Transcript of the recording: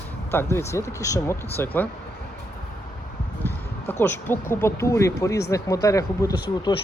Так, дивіться, є такі ще мотоцикли. Також по кубатурі, по різних моделях ви будете собі.